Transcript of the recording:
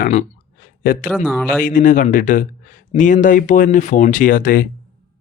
എത്ര നാളായി നിന്നെ കണ്ടിട്ട്, നീ എന്താ ഇപ്പോൾ എന്നെ ഫോൺ ചെയ്യാത്തേ?